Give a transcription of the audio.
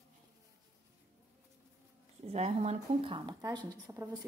Vocês vão arrumando com calma, tá, gente? É só pra vocês.